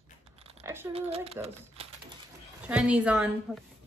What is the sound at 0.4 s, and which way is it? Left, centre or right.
Speech, centre.